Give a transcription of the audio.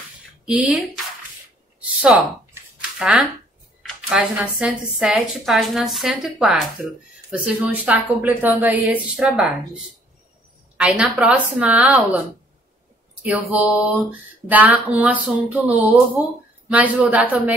e só, tá? Página 107, página 104. Vocês vão estar completando aí esses trabalhos. Aí na próxima aula eu vou dar um assunto novo, mas vou dar também